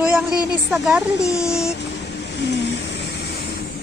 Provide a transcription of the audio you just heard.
Ang linis na garlic.